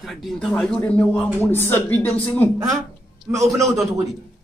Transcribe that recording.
Den t'a dɔn a y'o de mɛn wa mun de sisan bi denmisɛnninw. Han, mais o fana y'o dɔn cogo di?